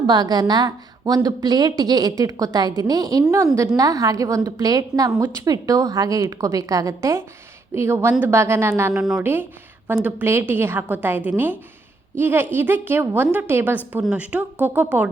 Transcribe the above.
ಭಾಗನ ಒಂದು ಪ್ಲೇಟಿಗೆ ಎತ್ತಿಟ್ಕೋತಾ ಇದ್ದೀನಿ. ಇನ್ನೊಂದನ್ನು ಹಾಗೆ ಒಂದು ಪ್ಲೇಟ್ನ ಮುಚ್ಚಿಬಿಟ್ಟು ಹಾಗೆ ಇಟ್ಕೋಬೇಕಾಗತ್ತೆ. ಈಗ ಒಂದು ಭಾಗನ ನಾನು ನೋಡಿ ಒಂದು ಪ್ಲೇಟಿಗೆ ಹಾಕೋತಾ ಇದ್ದೀನಿ. ಈಗ ಇದಕ್ಕೆ 1 ಟೇಬಲ್ ಸ್ಪೂನ್ನಷ್ಟು ಕೊಕೊ ಪೌಡರ್.